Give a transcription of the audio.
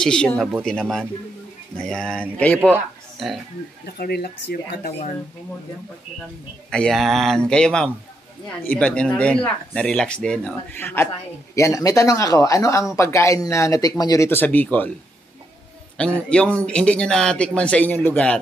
Session, mabuti naman. Ayan. Kayo po. Nakarelax yung katawan. Ayan. Kayo, ma'am. Iba din. Na-relax din. Oh. At yan, may tanong ako, ano ang pagkain na natikman nyo rito sa Bicol? Yung hindi nyo natikman sa inyong lugar.